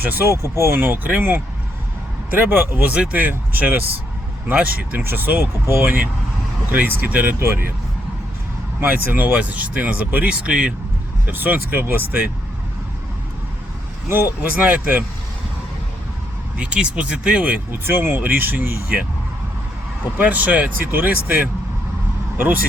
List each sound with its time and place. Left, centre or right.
0.0 s speech: right
5.8 s speech: right
7.3 s speech: right
8.9 s speech: right
11.3 s speech: right
14.5 s speech: centre
16.6 s speech: centre
17.7 s speech: right
20.1 s speech: right